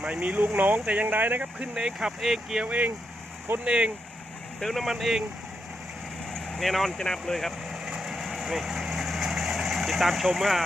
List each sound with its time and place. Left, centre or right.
0.1 s speech: right
0.3 s speech: right
1.5 s speech: centre
2.6 s speech: right
3.6 s speech: right
4.6 s speech: centre
6.3 s vehicle: centre
7.0 s speech: centre
7.7 s vehicle: centre